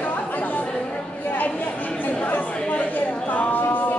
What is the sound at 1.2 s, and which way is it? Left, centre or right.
Chatter, left.